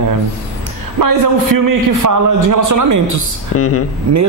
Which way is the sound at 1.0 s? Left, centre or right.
Right.